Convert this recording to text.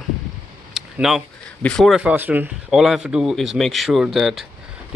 Now, before I fasten, all I have to do is make sure that